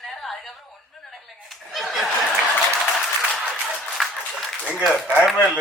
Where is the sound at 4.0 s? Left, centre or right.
Centre.